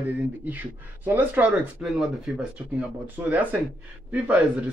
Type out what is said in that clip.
In the issue. So let's try to explain what the FIFA is talking about. So they are saying FIFA has